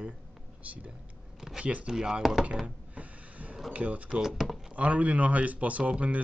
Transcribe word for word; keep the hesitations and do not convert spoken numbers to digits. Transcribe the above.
You see that? P S three i webcam. Okay, let's go. I don't really know how you're supposed to open this.